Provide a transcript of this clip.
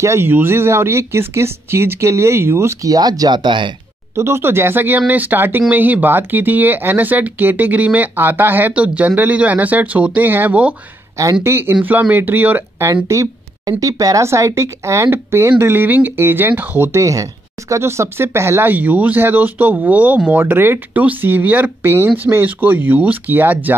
क्या यूजेस हैं और ये किस किस चीज़ के लिए यूज़ किया जाता है। तो दोस्तों जैसा कि हमने स्टार्टिंग में ही बात की थी, ये एनसेड कैटेगरी में आता है। तो जनरली जो एनसेड्स होते हैं वो एंटी इन्फ्लामेटरी और anti parasitic and pain relieving agent होते हैं। इसका जो सबसे पहला यूज है दोस्तों वो moderate to severe pens में इसको यूज किया जाता।